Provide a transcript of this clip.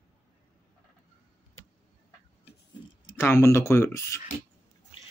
Tamam, bunu da koyuyoruz.